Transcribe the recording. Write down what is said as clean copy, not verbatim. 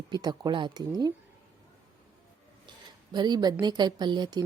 ತಕ್ಕೊಳತ್ತೀನಿ. ಬರೀ ಬದನೆಕಾಯಿ ಪಲ್ಯ.